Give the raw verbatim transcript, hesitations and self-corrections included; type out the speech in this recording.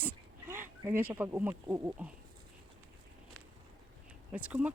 Ganyan siya pag umag-uu. Let's go, Max.